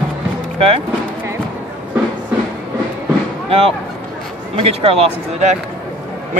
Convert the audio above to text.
Okay? Okay. Now, I'm gonna get your card lost into the deck. I'm